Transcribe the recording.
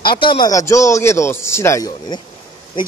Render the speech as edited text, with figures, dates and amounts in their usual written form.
頭が上下動しないようにね。で、